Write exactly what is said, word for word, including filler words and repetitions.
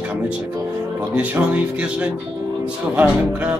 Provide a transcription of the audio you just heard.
Kamyczek podniesiony i w kieszeni schowany ukradł.